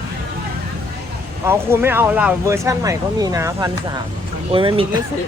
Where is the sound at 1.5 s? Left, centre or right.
Centre.